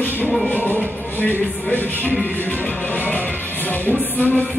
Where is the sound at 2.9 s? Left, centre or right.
Left.